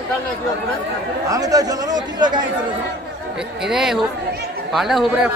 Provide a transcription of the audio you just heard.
ଆମେ ତ ଜଲର ତିର ଗାଁ। ଏନେ ପାଲଟା ଉପରେ।